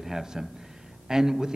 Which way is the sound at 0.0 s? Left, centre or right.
Centre.